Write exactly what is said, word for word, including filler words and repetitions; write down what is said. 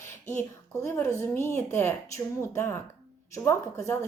І коли ви розумієте, чому так, щоб вам показали.